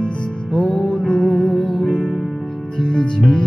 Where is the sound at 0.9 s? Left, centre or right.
Centre.